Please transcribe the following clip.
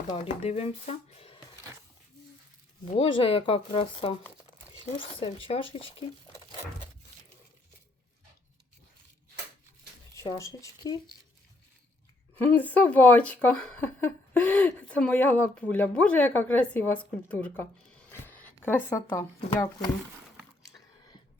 Далі дивимося. Боже, яка краса! Що ж це в чашечки? В чашечки. Собачка. Це моя лапуля. Боже, яка красива скульптурка. Красота. Дякую.